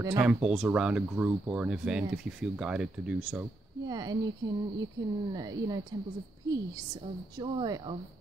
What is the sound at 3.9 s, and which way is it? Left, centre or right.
Speech, centre.